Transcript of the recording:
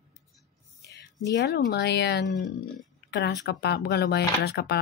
Dia lumayan keras kepala, bukan lumayan keras kepala.